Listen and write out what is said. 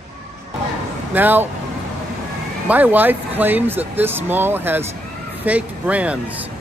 Now, my wife claims that this mall has fake brands.